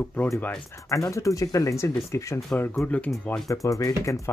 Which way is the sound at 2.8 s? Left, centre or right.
Centre.